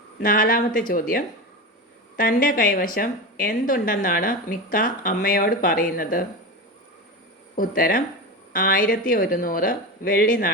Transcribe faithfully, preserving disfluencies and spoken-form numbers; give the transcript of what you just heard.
നാലാമത്തെ ചോദ്യം, തന്റെ കൈവശം എന്തുണ്ടെന്നാണ് മിക്ക അമ്മയോട് പറയുന്നത്? ഉത്തരം, ആയിരത്തി ഒരുന്നൂറ് വെള്ളി.